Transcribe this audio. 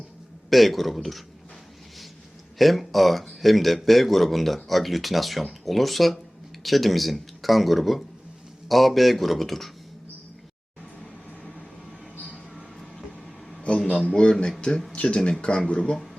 B grubudur. Hem A hem de B grubunda aglütinasyon olursa kedimizin kan grubu AB grubudur. Alınan bu örnekte kedinin kan grubu